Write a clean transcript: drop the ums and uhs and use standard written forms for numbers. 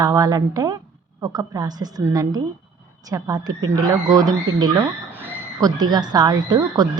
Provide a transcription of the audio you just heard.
రావాలంటే ఒక ప్రాసెస్ ఉందండి. చపాతీ పిండిలో, గోధుమ పిండిలో కొద్దిగా సాల్ట్, కొద్దిగా.